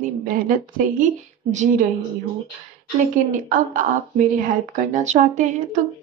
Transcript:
मेहनत से ही जी रही हूँ। लेकिन अब आप मेरी हेल्प करना चाहते हैं तो।